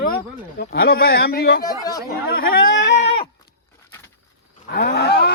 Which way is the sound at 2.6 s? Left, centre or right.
Left.